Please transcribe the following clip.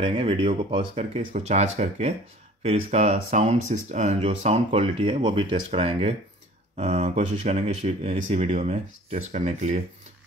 करेंगे वीडियो को पॉज करके इसको चार्ज करके फिर इसका साउंड सिस्टम जो साउंड क्वालिटी है वो भी टेस्ट कराएंगे। कोशिश करेंगे इसी वीडियो में टेस्ट करने के लिए।